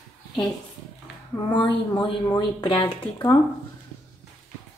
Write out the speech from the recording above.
Es muy, muy, muy práctico.